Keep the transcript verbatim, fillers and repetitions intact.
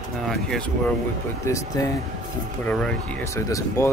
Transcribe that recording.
Now here's where we put this thing. I'll put it right here so it doesn't bother.